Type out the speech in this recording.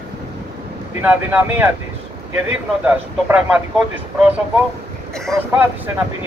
Την αδυναμία της και δείχνοντας το πραγματικό της πρόσωπο, προσπάθησε να ποινικοποιήσει.